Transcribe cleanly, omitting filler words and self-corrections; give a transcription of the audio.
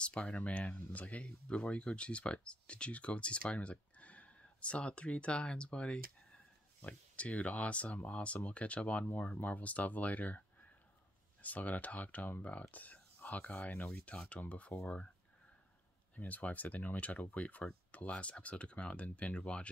Spider-Man. And it's like, hey, before you go to see Spider, did you go and see Spider-Man? He's like, I saw it 3 times, buddy. Like, dude, awesome, awesome. We'll catch up on more Marvel stuff later. I still got to talk to him about Hawkeye. I know we talked to him before. Him and his wife said they normally try to wait for the last episode to come out and then binge watch.